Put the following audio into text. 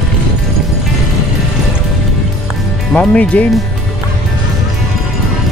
Mami Jane.